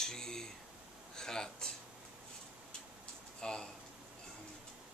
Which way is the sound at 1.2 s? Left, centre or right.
Centre.